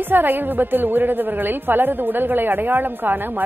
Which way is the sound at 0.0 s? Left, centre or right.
Right.